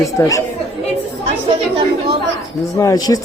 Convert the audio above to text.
Теж. А що він там робить? Не знаю, чисто.